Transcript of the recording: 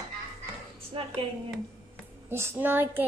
It's not getting in. It's not.